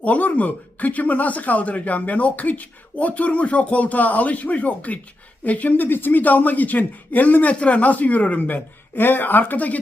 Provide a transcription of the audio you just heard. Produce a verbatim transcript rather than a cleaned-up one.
Olur mu? Kıçımı nasıl kaldıracağım ben? O kıç oturmuş o koltuğa, alışmış o kıç. E şimdi bir simit almak için elli metre nasıl yürürüm ben? E arkadaki